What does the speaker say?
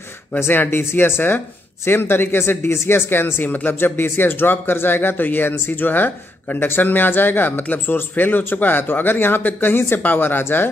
वैसे यहाँ DCS है, सेम तरीके से DCS का NC, मतलब जब DCS drop कर जाएगा तो ये NC जो है कंडक्शन में आ जाएगा, मतलब सोर्स फेल हो चुका है। तो अगर यहाँ पे कहीं से पावर आ जाए।